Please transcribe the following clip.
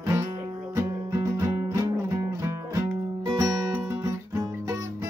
Let's take real through.